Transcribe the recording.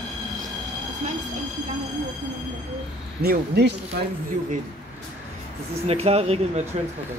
Was meinst du eigentlich, wie lange Ruhe von Neo, nicht beim Video reden. Das ist eine klare Regel bei Transporter.